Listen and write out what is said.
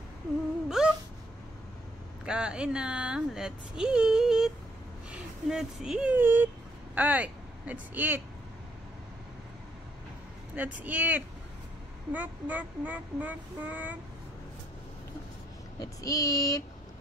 Boop! Kain na. Let's eat. Let's eat. Ay, let's eat. Let's eat. Boop, boop, boop, boop, boop. Let's eat.